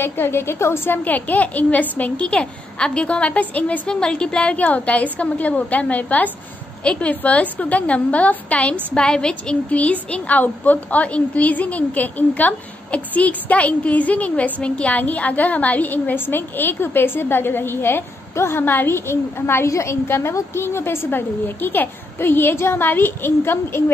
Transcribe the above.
कर देते हैं तो उसे हम कहते हैं इन्वेस्टमेंट, ठीक है। अब देखो हमारे पास इन्वेस्टमेंट मल्टीप्लायर क्या होता है, इसका मतलब होता है हमारे पास it refers to the number of times by which increase in output और increasing income exceeds the increasing investment। यानी अगर हमारी इन्वेस्टमेंट 1 रुपये से बढ़ रही है तो हमारी जो इनकम है वो 3 रुपये से बढ़ रही है, ठीक है। तो ये जो हमारी इनकम।